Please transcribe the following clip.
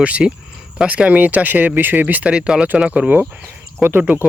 করছি। তো আজকে আমি চাষের বিষয়ে বিস্তারিত আলোচনা করব, কতটুকু।